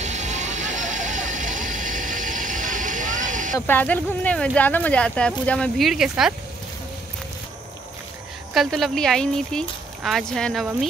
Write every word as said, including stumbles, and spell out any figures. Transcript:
तो पैदल घूमने में ज़्यादा मज़ा आता है पूजा में भीड़ के साथ। कल तो लवली आई नहीं थी, आज है नवमी।